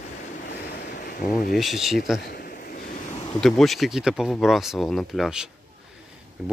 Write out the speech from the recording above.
О, вещи чьи-то. Тут и бочки какие-то повыбрасывал на пляж.